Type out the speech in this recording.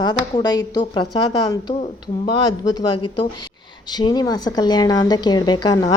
ಪ್ರಸಾದ ಕೂಡ ಇತ್ತು. ಪ್ರಸಾದ ಅಂತೂ ತುಂಬ ಅದ್ಭುತವಾಗಿತ್ತು. ಶ್ರೀನಿವಾಸ ಕಲ್ಯಾಣ ಅಂತ ಕೇಳಬೇಕಾ?